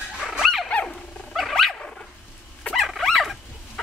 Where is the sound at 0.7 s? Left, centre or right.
Centre.